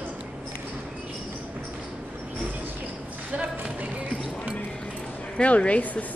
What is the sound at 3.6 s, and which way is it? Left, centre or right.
Music, right.